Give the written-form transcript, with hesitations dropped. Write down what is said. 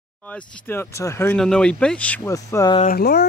Guys, just out to Hunanui Beach with Laura.